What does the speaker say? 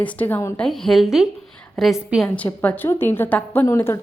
టేస్ట్గా ఉంటాయి, healthy recipe అని చెప్పచ్చు. దీంట్లో తక్కువ నూనెతో.